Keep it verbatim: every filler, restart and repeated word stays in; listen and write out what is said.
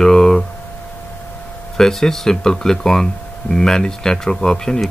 Your faces, simple click on manage network option. You